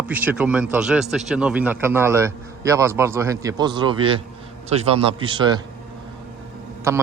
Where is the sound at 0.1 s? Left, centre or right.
Centre.